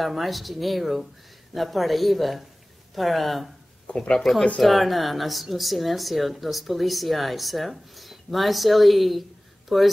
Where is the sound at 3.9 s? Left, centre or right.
Left.